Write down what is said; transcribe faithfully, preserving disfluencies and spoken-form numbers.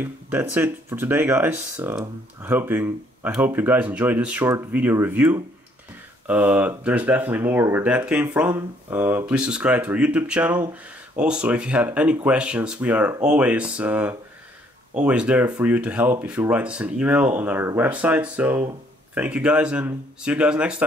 That's it for today, guys. Um, I hope you, I hope you guys enjoyed this short video review. Uh, there's definitely more where that came from. Uh, please subscribe to our YouTube channel. Also, if you have any questions, we are always, uh, always there for you to help if you write us an email on our website. So thank you guys, and see you guys next time.